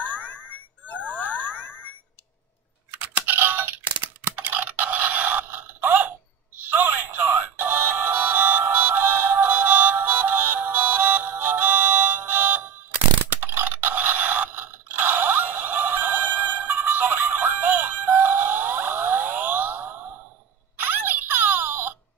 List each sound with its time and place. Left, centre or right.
0.1 s bicycle bell: left
1.1 s boing: left
2.9 s computer keyboard: right
6.7 s music: right
13.4 s scrape: right
20.8 s a sound: right